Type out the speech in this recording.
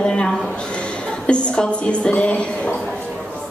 Now. This is called Seize the Day.